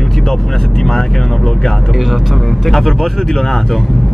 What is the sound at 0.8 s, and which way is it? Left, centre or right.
Speech, centre.